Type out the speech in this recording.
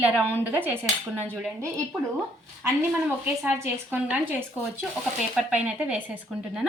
ఇలా రౌండ్గా చేసేసుకున్నాను చూడండి. ఇప్పుడు అన్నీ మనం ఒకేసారి చేసుకొని కానీ చేసుకోవచ్చు. ఒక పేపర్ పైన అయితే వేసేసుకుంటున్నాను.